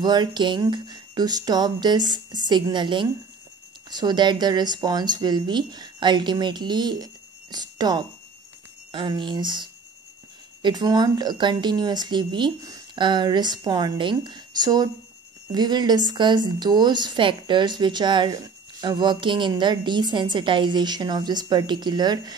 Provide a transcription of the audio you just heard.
Working to stop this signaling so that the response will be ultimately stop, means it won't continuously be responding. So we will discuss those factors which are working in the desensitization of this particular